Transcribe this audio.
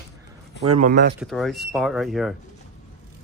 Wearing my mask at the right spot right here.